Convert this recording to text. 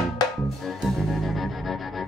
(no speech)